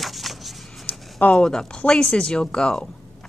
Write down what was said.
Oh, the places you'll go.